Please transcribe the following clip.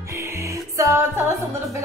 So tell us a little bit.